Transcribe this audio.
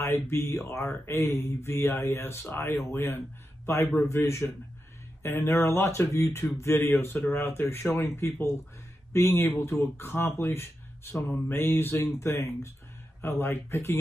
Vibravision, VibraVision. And there are lots of YouTube videos that are out there showing people being able to accomplish some amazing things, like picking